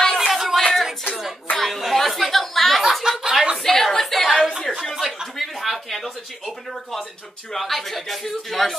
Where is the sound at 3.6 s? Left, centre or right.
Centre.